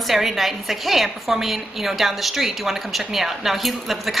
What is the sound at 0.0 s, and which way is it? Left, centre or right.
A woman's voice, centre.